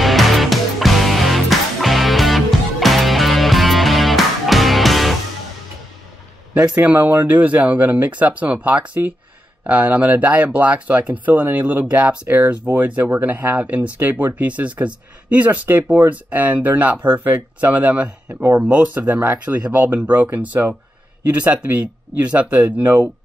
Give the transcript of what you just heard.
Next thing I'm going to want to do is I'm going to mix up some epoxy, and I'm going to dye it black so I can fill in any little gaps, errors, voids that we're going to have in the skateboard pieces, because these are skateboards and they're not perfect. Some of them, or most of them actually, have all been broken, so you just have to know